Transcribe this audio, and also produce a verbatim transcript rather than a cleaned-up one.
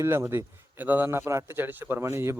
जिल्ह्यामध्ये. या दादांना आपण अठ्ठेचाळीसशे प्रमाणे हे.